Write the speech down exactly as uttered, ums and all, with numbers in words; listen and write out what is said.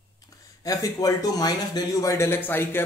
F equal to minus del u by del x i cap.